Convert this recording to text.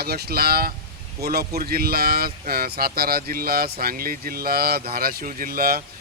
ऑगस्टला कोल्हापूर जिल्हा, सातारा जिल्हा, सांगली जिल्हा, धाराशिव जिल्हा.